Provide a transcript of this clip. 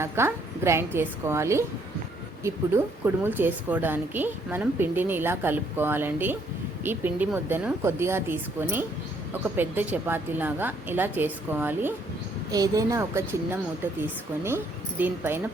Grind చేసుకోవాలి. ఇప్పుడు కుడుములు చేసుకోవడానికి మనం పిండిని ఇలా కలుపుకోవాలండి. ఈ పిండి ముద్దను కొద్దిగా తీసుకొని ఒక పెద్ద చపాతీలాగా ఇలా చేసుకోవాలి. ఏదైనా ఒక చిన్న మూత తీసుకొని దీనిపైన.